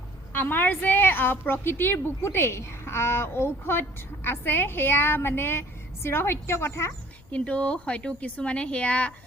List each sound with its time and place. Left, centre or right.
0.3 s a woman's voice: left
7.3 s a woman's voice: left